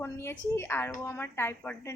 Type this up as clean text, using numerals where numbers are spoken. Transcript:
নিয়েছি আর ও আমার ট্রাইপডটা।